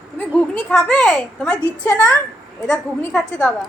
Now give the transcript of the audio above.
তুমি ঘুগনি খাবে? তোমায় দিচ্ছে না? এটা ঘুগনি খাচ্ছে দাদা।